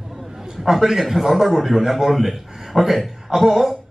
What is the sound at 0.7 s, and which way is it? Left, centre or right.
A man's voice, centre.